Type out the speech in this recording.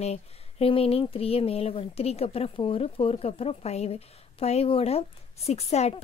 Remaining 3யை மேலே போடணும். 3க்கு அப்புறம் 4, 4க்கு அப்புறம் 5, 5ஓட 6 ஆட்.